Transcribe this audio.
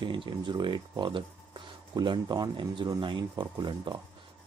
Change, M08 for the coolant on, M09 for coolant off.